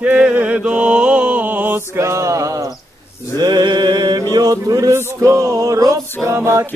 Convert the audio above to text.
Македонска, земјо турско-ропска.